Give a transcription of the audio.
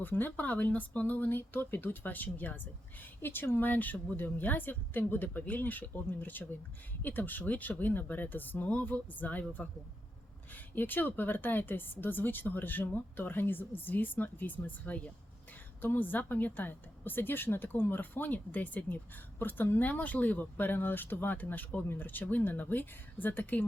Був неправильно спланований, то підуть ваші м'язи. І чим менше буде м'язів, тим буде повільніший обмін речовин, і тим швидше ви наберете знову зайву вагу. І якщо ви повертаєтесь до звичного режиму, то організм, звісно, візьме своє. Тому запам'ятайте, посидівши на такому марафоні 10 днів, просто неможливо переналаштувати наш обмін речовин на новий за такий.